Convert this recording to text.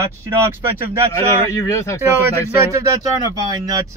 You know how expensive nuts are? I know, right? You realize how expensive nuts are? You know how expensive nuts are? Not buying nuts.